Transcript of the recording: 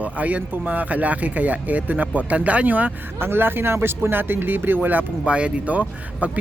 Ayan po mga kalaki, kaya eto na po. Tandaan nyo ha, ang lucky numbers po natin libre, wala pong bayad dito. Pag